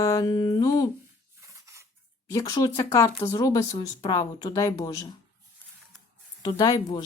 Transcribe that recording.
Ну, якщо ця карта зробить свою справу, то дай Боже. То дай Боже.